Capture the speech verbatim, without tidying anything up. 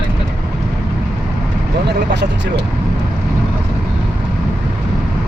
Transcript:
বলো না, পাঁচ সাতজন ছিল।